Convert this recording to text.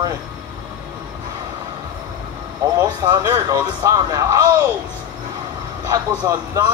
Almost time. There it goes. It's time now. Oh! That was a